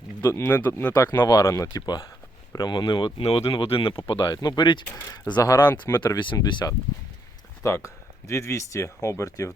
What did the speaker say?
Не так наварено, типа, прям вони не один в один не попадають. Ну, беріть за гарант 1,80 м. Так, 2200 обертів.